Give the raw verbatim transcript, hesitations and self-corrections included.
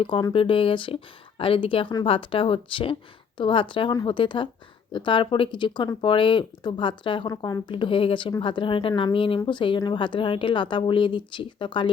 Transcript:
Complete হয়ে গেছে। আর এদিকে এখন ভাতটা হচ্ছে, তো ভাতটা এখন হতে থাক। তো তারপরে কিছুক্ষণ পরে তো ভাতটা এখন কমপ্লিট হয়ে গেছে, আমি ভাতের হাঁড়িটা নামিয়ে নেব, সেই জন্য ভাতের হাঁড়িটা লাতা বলিয়ে দিচ্ছি। তো কালি।